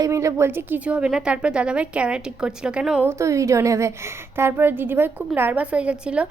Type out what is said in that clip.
মিলে বলছে কিছু হবে না। তারপর দাদাভাই ক্যামেরা ঠিক করছিল, কেন ও তো ভিডিও নেবে। তারপরে দিদিভাই খুব নার্ভাস হয়ে যাচ্ছিলো।